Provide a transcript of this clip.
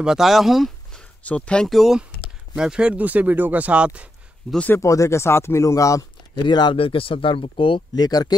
बताया हूँ। So thank you. मैं फिर दूसरे वीडियो के साथ, दूसरे पौधे के साथ मिलूंगा रियल आयुर्वेद के संदर्भ को लेकर के।